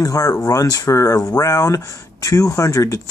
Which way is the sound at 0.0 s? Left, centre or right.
Left.